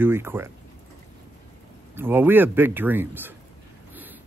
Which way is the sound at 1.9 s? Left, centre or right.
Centre.